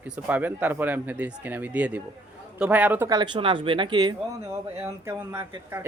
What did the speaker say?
কিছু পাবেন। তারপরে আপনাদের স্ক্রিনে আমি দিয়ে দিব। তো ভাই, আরও তো কালেকশন আসবে নাকি? এখন কেমন মার্কেট?